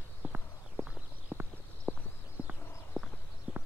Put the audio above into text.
(no speech)